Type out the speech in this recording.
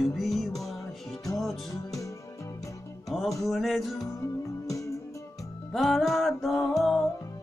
指は一つ遅れずバラと。